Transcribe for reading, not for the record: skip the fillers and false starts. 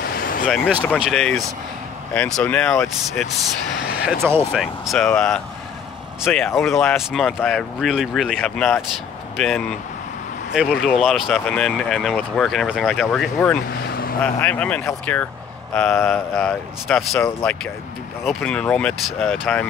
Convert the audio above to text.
Because I missed a bunch of days, and so now it's a whole thing. So yeah, over the last month, I really, really have not been able to do a lot of stuff, and then with work and everything like that, I'm in healthcare stuff, so like open enrollment time.